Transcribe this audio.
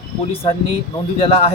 पोलिसांनी नोंदविलेला आहे.